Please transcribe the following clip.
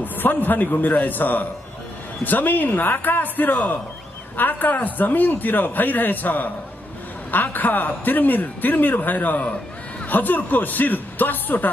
फनफनी घुमिरहेछ। जमिन आकाशतिर, आकाश जमिनतिर भइरहेछ। आँखा तिरमिर तिरमिर भएर हजुरको शिर 10वटा।